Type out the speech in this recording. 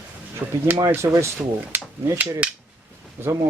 Що піднімається весь ствол. Не через замок.